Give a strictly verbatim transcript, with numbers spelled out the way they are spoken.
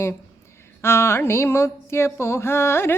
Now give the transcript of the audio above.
ఆణిముత్యపుహార.